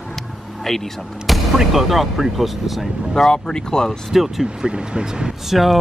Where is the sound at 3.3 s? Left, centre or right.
Centre.